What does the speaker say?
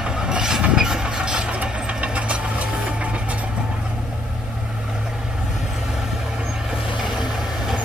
(no speech)